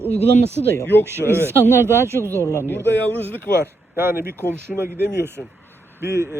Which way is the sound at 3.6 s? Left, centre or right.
Right.